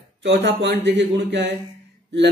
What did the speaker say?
चौथा पॉइंट देखिए गुण क्या है।